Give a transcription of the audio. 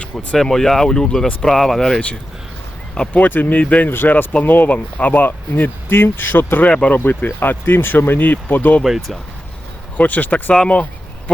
Це моя улюблена справа, до речі. А потім мій день вже розпланован, або не тим, що треба робити, а тим, що мені подобається. Хочеш так само?